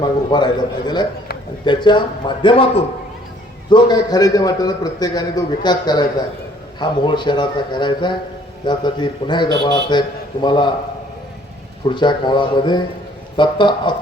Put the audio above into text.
मागे उभा राहिला पाहिजे आहे. आणि त्याच्या माध्यमातून जो काही खऱ्याच्या वाट्यानं प्रत्येकाने जो विकास करायचा आहे, हा मोहोळ शहराचा करायचा आहे. त्यासाठी पुन्हा एकदा बाळासाहेब, तुम्हाला पुढच्या काळामध्ये सत्ता.